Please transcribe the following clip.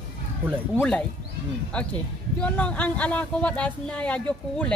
Wulay. Wulay. Ok. Jooni non an alaa ko waɗa si naa ya jokku wulay.